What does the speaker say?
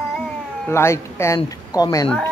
Like and comment.